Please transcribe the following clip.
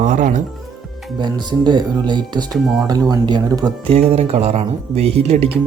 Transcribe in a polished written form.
കാറാണ്. ബെൻസിന്റെ ഒരു latest model വണ്ടിയാണ്. ഒരു പ്രത്യേകതരം കളറാണ്. വെയിലടിക്കുമ്പോൾ.